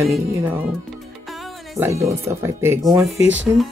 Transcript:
You know, I like doing stuff like that. Going fishing.